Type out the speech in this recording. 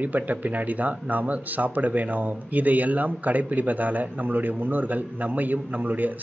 வழிபட்ட பின்னாடி தான் நாம சாப்பிட வேணும். இதையெல்லாம் கடைபிடிப்பதால நம்மளுடைய முன்னோர்கள் நம்மையும் நம்மளுடைய